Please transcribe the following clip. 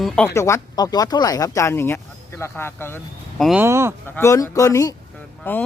ออกจากวัดเท่าไหร่ครับอาจารย์อย่างเงี้ย ราคาเกิน อ๋อ เกินนี้ เกินมาก อ๋อ